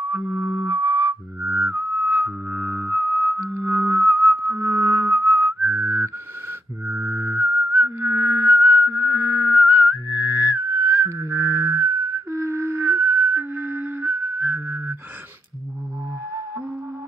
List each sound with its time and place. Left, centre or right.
0.1 s music: right
1.4 s whistling: right